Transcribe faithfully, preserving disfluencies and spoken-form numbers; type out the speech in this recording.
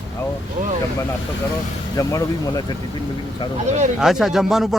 આવો, જમવા નાસ્તો કરો. જમવાનું બી મળે છે, ટિફિન બિફિન સારું મળે છે. અચ્છા, જમવાનું પણ.